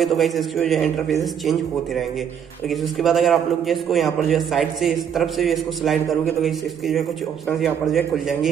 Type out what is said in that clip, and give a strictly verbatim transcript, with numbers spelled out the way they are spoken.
तो गाइस इसके जो इंटरफेसेस चेंज होते रहेंगे। और गाइस उसके बाद अगर आप लोग जो इसको यहाँ पर जो है साइड से इस तरफ से इसको स्लाइड करोगे तो गाइस इसके जो है कुछ ऑप्शन यहाँ पर जो है खुल जाएंगे।